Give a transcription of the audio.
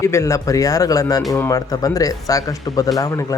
ಇವೆಲ್ಲ ಪರಿಹಾರಗಳನ್ನು ನೀವು ಮಾಡ್ತಾ ಬಂದರೆ ಸಾಕಷ್ಟು ಬದಲಾವಣೆಗಳನ್ನು.